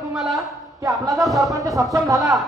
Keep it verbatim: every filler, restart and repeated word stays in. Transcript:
तुम्हाला की आपला जर सरपंच सक्षम झाला.